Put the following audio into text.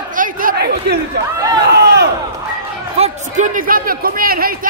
Høyt opp! 40 sekunder, grabben! Kom igjen, høyt.